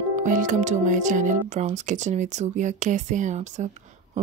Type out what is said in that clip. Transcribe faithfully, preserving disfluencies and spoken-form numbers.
Welcome to my channel Brown's Kitchen with Sobia. कैसे हैं आप सब?